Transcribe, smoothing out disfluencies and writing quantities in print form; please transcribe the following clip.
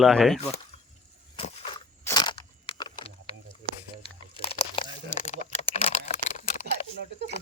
आहे.